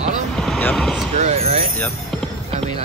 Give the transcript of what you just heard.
Bottom? Yep. Screw it, right? Yep. I mean,